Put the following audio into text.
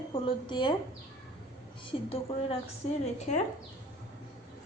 হলুদ দিয়ে সিদ্ধ করে রাখছি, রেখে।